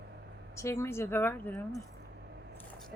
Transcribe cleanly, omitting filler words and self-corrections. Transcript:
Çekmecede vardır ama.